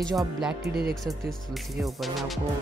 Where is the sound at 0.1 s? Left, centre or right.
Centre.